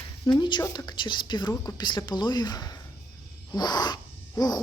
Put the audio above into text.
Ну нічого так, через півроку після пологів. Ух, ого.